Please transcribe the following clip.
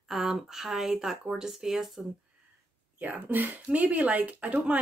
hide that gorgeous face. And yeah, maybe like I don't mind.